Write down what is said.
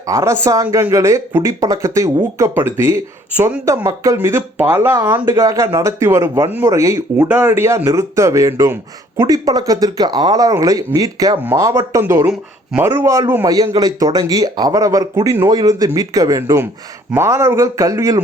அரசாங்கங்களே குடிப்பழக்கத்தை ஊக்கப்படுத்தி சொந்த மக்கள் மீது பல ஆண்டுகளாக நடத்தி வரும் வன்முறையை உடனடியாக நிறுத்த வேண்டும். குடிப்பழக்கத்திற்கு ஆளானவர்களை மீட்க மாவட்டந்தோறும் மறுவாழ்வு மையங்களை தொடங்கி அவரவர் குடி நோயிலிருந்து மீட்க வேண்டும். மாணவர்கள் கல்வியில்.